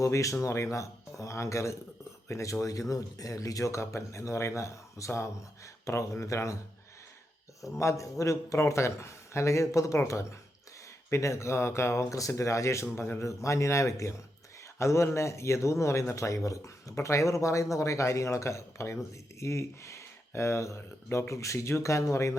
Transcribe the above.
ഗോപീഷ് എന്ന് പറയുന്ന ആങ്കർ പിന്നെ ചോദിക്കുന്നു, ലിജോ കാപ്പൻ എന്ന് പറയുന്ന എന്താണ് ഒരു പ്രവർത്തകൻ അല്ലെങ്കിൽ പൊതുപ്രവർത്തകൻ, പിന്നെ കോൺഗ്രസിൻ്റെ രാജേഷ് എന്ന് പറഞ്ഞൊരു മാന്യനായ വ്യക്തിയാണ്. അതുപോലെ തന്നെ യദു എന്ന് പറയുന്ന ഡ്രൈവർ. അപ്പോൾ ഡ്രൈവർ പറയുന്ന കുറേ കാര്യങ്ങളൊക്കെ പറയുന്നു. ഈ ഡോക്ടർ ഷിജു ഖാൻ എന്ന് പറയുന്ന.